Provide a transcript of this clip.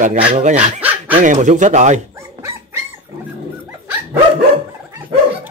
Rần rần luôn cả nhà, nó nghe mùi xúc xích rồi.